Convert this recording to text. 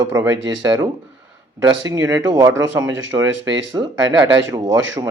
Provide చేశారు. Dressing unit, wardrobe సంబంధించిన storage space and attached washroom.